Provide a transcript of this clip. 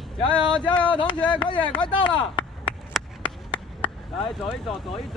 加油加油，同学，快点，快到了！来，走一走，走一走。